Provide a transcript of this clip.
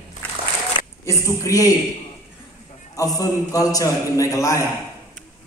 Is to create a film culture in Meghalaya.